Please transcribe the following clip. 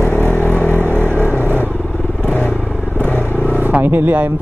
Finally I am.